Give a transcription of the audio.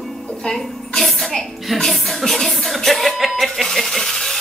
Okay? Okay.